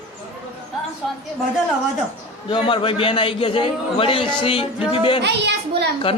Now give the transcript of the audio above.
બધો લો, બધો. જો અમાર ભાઈ બેન આવી ગયા છે, વડીલ શ્રી દીપીબેન. યસ બોલા.